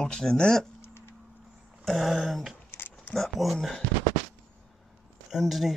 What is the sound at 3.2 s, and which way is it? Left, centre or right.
Speech, centre.